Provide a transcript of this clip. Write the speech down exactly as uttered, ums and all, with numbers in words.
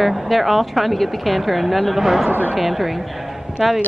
They're all trying to get the canter and none of the horses are cantering. Gabby.